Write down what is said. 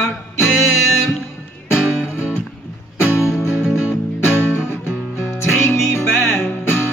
Again. Take me back.